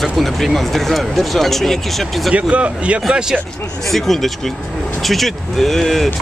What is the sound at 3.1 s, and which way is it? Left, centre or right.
Speech, centre.